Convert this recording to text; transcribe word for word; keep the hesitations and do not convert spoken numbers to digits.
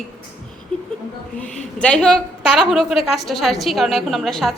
যাই হোক, তাড়াহুড়ো করে কাজটা সারছি, কারণ এখন আমরা সাত।